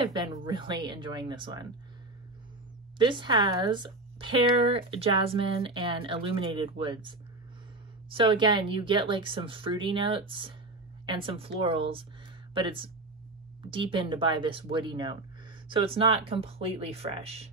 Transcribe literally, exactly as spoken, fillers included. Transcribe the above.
I've been really enjoying this one. This has pear, jasmine, and illuminated woods. So again, you get like some fruity notes and some florals, but it's deepened by this woody note. So it's not completely fresh.